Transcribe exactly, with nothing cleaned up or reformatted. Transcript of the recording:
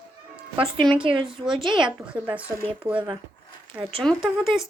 Kostium jakiegoś złodzieja tu chyba sobie pływa. Ale czemu ta woda jest